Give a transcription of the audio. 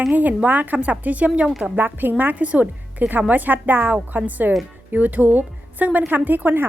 ให้เห็นว่าคำศัพท์ที่เชื่อมโยงกับ Blackpink มากที่สุด คือคำว่า shutdown concert YouTube ซึ่งเป็นคำที่ค้นหา